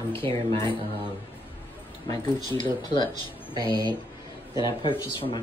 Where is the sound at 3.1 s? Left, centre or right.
Centre.